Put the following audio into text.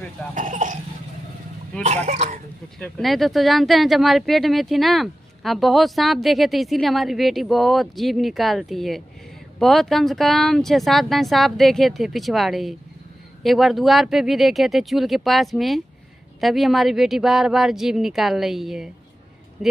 नहीं दोस्तों, जानते हैं जब हमारे पेट में थी ना, हम बहुत सांप देखे थे, इसीलिए हमारी बेटी बहुत जीभ निकालती है। बहुत कम से कम 6-7 दिन सांप देखे थे पिछवाड़े, एक बार द्वार पे भी देखे थे चूल के पास में, तभी हमारी बेटी बार बार जीभ निकाल रही है।